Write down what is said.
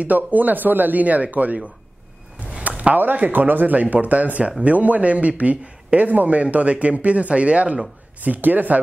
Una sola línea de código. Ahora que conoces la importancia de un buen MVP, es momento de que empieces a idearlo. Si quieres saber